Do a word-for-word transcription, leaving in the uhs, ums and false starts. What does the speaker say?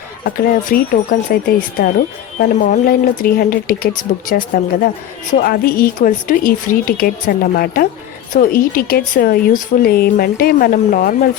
అక్కడ free tokens అయితే ఇస్తారు. మనం ఆన్లైన్లో three hundred tickets book చేస్తాం కదా, సో అది ఈక్వల్స్ టు ఈ ఫ్రీ టికెట్స్ అన్నమాట. సో ఈ టికెట్స్ యూస్ఫుల్ ఏమంటే మనం నార్మల్.